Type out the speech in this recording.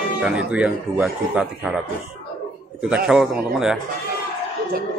Dan itu yang 2.300.000. Itu Texel teman-teman ya.